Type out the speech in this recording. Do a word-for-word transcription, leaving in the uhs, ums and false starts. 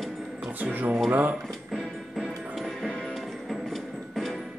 Par ce genre-là.